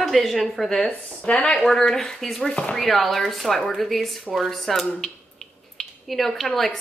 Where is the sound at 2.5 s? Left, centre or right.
Centre.